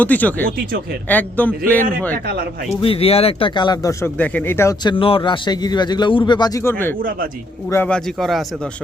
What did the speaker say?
মতি চোখের, মতি চোখের, একদম plane white colour ভাই, খুবই রেয়ার একটা কালার দর্শক দেখেন। এটা হচ্ছে নর রাজশাহী গিরিবাজ, এগুলো উড়বে বাজি করবে, উড়াবাজি, উড়াবাজি করা আছে দর্শক।